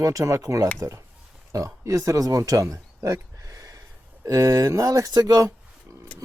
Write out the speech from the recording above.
Rozłączam akumulator. O, jest rozłączony, tak? No ale chcę go.